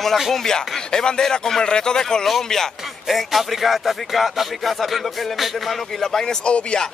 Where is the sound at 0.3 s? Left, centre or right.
Centre.